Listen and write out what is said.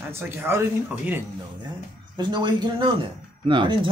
It's like, how did he know? He didn't know that. There's no way he could have known that. No. I didn't.